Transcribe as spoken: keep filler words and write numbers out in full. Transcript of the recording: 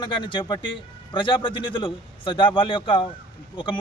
కానీ చేపట్టి ప్రజాప్రతినిధులు సదా వాళ్ళ యొక్క ఒక.